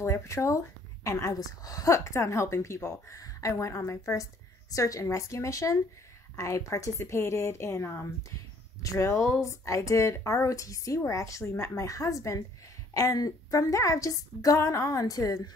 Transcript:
Air Patrol, and I was hooked on helping people. I went on my first search and rescue mission. I participated in drills. I did ROTC, where I actually met my husband. And from there, I've just gone on to